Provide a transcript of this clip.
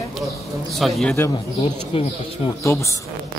Sad jedemo, doručkujemo pa ćemo u autobus.